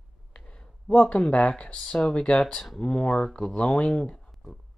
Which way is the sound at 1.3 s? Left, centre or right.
Left.